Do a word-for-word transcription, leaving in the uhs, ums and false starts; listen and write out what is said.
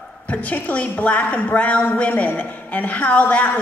Particularly black and brown women, and how that